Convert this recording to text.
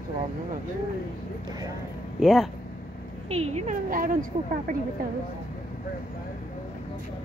Yeah. Hey, you're not allowed on school property with those.